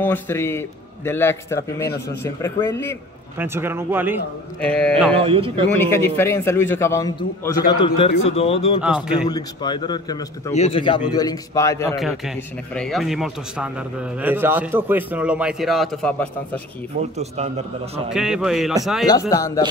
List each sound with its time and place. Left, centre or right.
0.0 s a man's voice: centre
3.3 s speech: centre
4.6 s speech: centre
5.1 s speech: right
5.9 s a man's voice: centre; by 8.8 s left
8.8 s speech: centre
9.3 s a man's voice: centre
12.0 s speech: centre
18.1 s speech: centre
19.0 s a man's voice: centre